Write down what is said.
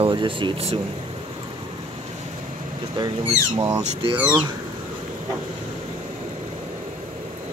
I will just see it soon because they're really small still.